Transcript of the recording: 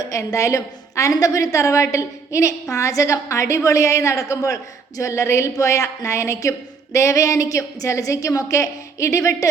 എന്തായാലും അനന്തപുരി തറവാട്ടിൽ ഇനി പാചകം അടിപൊളിയായി നടക്കുമ്പോൾ ജ്വല്ലറിയിൽ പോയ നയനയ്ക്കും ദേവയാനിക്കും ജലജയ്ക്കുമൊക്കെ ഇടിവെട്ട്.